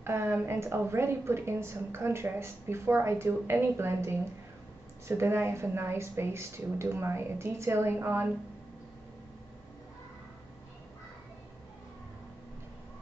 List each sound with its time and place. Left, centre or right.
0.0 s a woman's voice: right